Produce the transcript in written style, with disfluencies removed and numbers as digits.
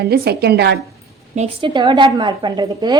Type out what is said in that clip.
வந்து second dot. Next third dot mark பண்ணுறதுக்கு.